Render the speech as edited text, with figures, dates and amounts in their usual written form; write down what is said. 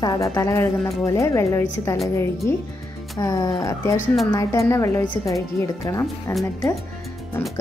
സാധാ തല കഴുകുന്ന പോലെ വെള്ളമൊഴിച്ച് തല കഴുകി, അത്യാവശ്യം നന്നായിട്ട് തന്നെ വെള്ളമൊഴിച്ച് കഴുകിയെടുക്കണം. എന്നിട്ട് നമുക്ക്